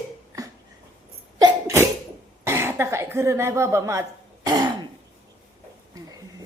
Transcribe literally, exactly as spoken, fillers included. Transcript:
आता काय खरं नाही बाबा माझ.